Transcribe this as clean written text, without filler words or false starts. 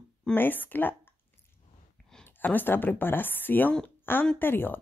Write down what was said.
mezcla, a nuestra preparación anterior.